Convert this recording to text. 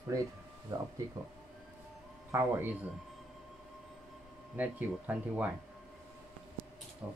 Split the optical. Power is negative 21.